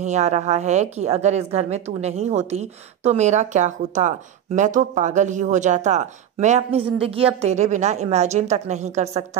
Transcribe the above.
आ रहा है कि अगर इस घर में तू नहीं होती तो मेरा क्या होता। मैं तो पागल ही हो जाता। मैं अपनी ज़िंदगी अब तेरे बिना इमेजिन तक नहीं कर सकता।